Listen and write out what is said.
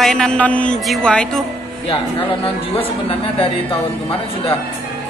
Layanan non jiwa itu? Ya, kalau non jiwa sebenarnya dari tahun kemarin sudah.